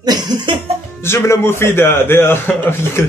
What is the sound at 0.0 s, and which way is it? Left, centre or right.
Cough, right.